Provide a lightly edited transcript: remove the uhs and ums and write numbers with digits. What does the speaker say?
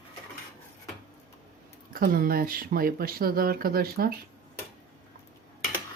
Kalınlaşmaya başladı arkadaşlar.